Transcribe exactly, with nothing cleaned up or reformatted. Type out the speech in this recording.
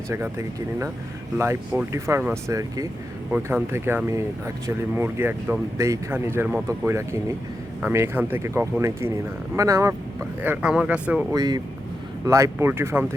জায়গা থেকে কিনি না। Live poultry farm আছে আর কি, ওইখান থেকে আমি অ্যাকচুয়ালি মুরগি একদম দেইখা নিজের মতো কইরা কিনি। আমি এখান থেকে কখনোই কিনি না। মানে আমার আমার কাছে ওই live poultry farm.